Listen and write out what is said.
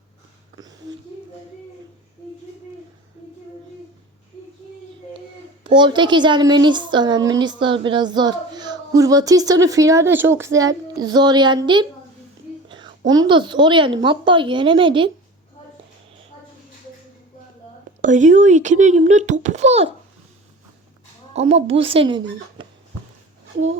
Portekiz Ermenistan. Ermenistan biraz zor. Hırvatistan'ı finalde çok zor yendim. Onu da zor yendim. Hatta yenemedim. Arıyor 2024 topu var. Ama bu senenin.